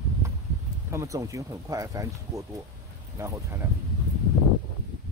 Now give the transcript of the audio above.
它们种群很快繁殖过多，然后产卵。